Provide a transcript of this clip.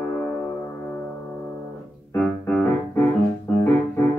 (no speech)